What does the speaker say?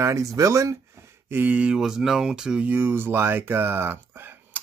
90s villain. He was known to use like